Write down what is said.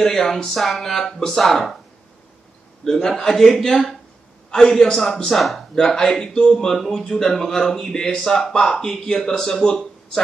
Yang sangat besar. Dengan ajaibnya, air yang sangat besar, dan air itu menuju dan mengarungi desa Pak Kikir tersebut.